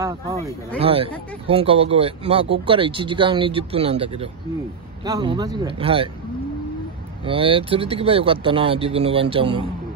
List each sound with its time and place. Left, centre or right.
0.0 s speech: centre
7.2 s speech: centre